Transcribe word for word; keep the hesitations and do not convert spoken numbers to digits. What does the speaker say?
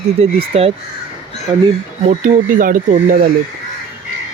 तिथे दिसत आहेत आणि मोठी मोठी झाडं तोडण्यात आलेत.